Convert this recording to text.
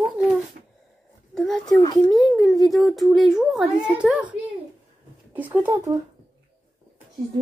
De Mathéo Gaming, une vidéo tous les jours à 17h. Qu'est-ce que t'as, toi? 6-2.